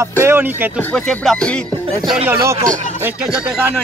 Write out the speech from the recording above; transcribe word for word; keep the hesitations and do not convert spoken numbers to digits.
Feo ni que tú fueses Brad Pitt. En serio, loco, es que yo te gano.